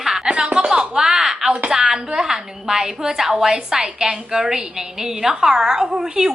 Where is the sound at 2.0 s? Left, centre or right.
Centre.